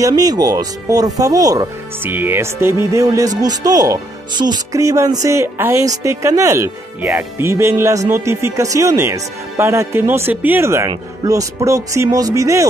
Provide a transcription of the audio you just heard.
Y amigos, por favor, si este video les gustó, suscríbanse a este canal y activen las notificaciones para que no se pierdan los próximos videos.